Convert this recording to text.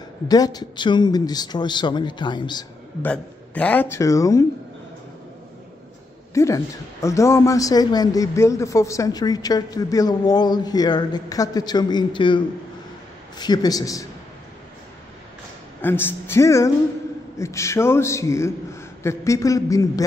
That tomb been destroyed so many times, but that tomb didn't. Although I must say, when they built the 4th century church, they built a wall here, they cut the tomb into few pieces. And still, it shows you that people have been